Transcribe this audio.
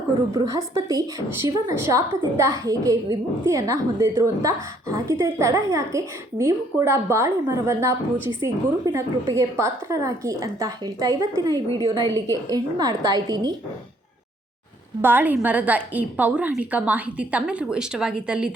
ಗುರು ಬೃಹಸ್ಪತಿ ಶಿವನ ಶಾಪದಿಂದ ಹೇಗೆ ವಿಮುಕ್ತಿಯನ್ನು ಹೊಂದಿದ್ರು ಅಂತ. ಹಾಗಿದ್ರೆ ತಡ ಯಾಕೆ, ನೀವು ಕೂಡ ಬಾಳೆ ಮರವನ್ನು ಪೂಜಿಸಿ ಗುರುವಿನ ಕೃಪೆಗೆ ಪಾತ್ರರಾಗಿ ಅಂತ ಹೇಳ್ತಾ ಇವತ್ತಿನ ಈ ವಿಡಿಯೋನ ಇಲ್ಲಿಗೆ ಎಂಡ್ ಮಾಡ್ತಾ ಇದ್ದೀನಿ. ಬಾಳೆ ಮರದ ಈ ಪೌರಾಣಿಕ ಮಾಹಿತಿ ತಮ್ಮೆಲ್ಲರಿಗೂ ಇಷ್ಟವಾಗಿದ್ದಲ್ಲಿ.